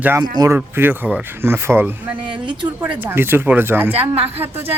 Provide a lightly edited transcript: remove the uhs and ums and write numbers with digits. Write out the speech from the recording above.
জাম ওর প্রিয় খাবার, মানে ফল, মানে লিচুর পরে জাম, লিচুর পরে জাম। জাম মাখা তো যায়।